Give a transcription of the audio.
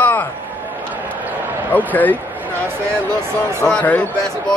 Okay. You know what I'm saying? Little something, something, little basketball.